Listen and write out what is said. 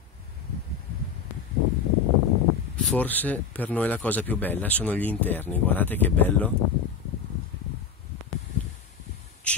Forse per noi la cosa più bella sono gli interni, guardate che bello.